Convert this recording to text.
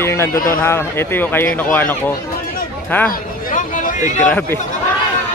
Yung nandoon ha. Ito yung kayo yung nakuha ko. Ha? Ay, grabe.